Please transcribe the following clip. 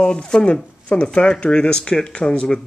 From the factory, this kit comes with